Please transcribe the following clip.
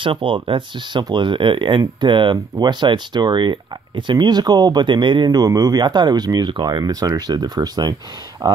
Simple. That's just simple as. And West Side Story, it's a musical, but they made it into a movie. I thought it was a musical. I misunderstood the first thing.